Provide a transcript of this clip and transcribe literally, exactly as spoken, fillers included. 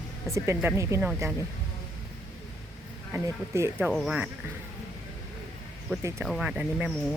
ก็สิเป็นแบบนี้พี่น้องจ้านี่ อันนี้กุฏิเจ้าอาวาส กุฏิเจ้าอาวาสอันนี้แม่หมู